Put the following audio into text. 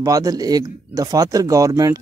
बादल एक दफातर गवर्नमेंट।